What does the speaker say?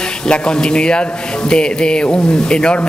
La continuidad de un enorme